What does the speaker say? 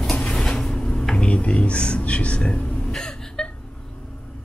We need these, she said.